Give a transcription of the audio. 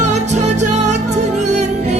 젖어드는.